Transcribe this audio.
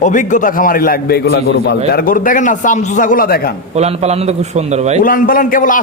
অভিজ্ঞতা খামারি লাগবে এগুলা গরু পালতে। আর গরু দেখেন না, চামচুচা গুলা দেখান। উলান পালানো তো খুব সুন্দর ভাই। উলান পালান কেবল।